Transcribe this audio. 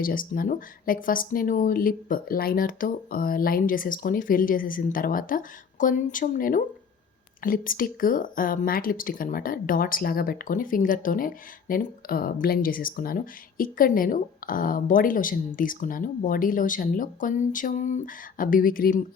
చేస్తున్నాను. Like first నేను lip లైనర్తో line చేసేసుకొని ఫిల్ చేసేసిన తర్వాత కొంచెం నేను lipstick, matte lipstick అనమాట. డాట్స్ లాగా పెట్టుకొని ఫింగర్తోనే నేను బ్లెండ్ చేసేసుకున్నాను. ఇక్కడ నేను బాడీ లోషన్ తీసుకున్నాను. బాడీ లోషన్లో కొంచెం బీబీ క్రీమ్.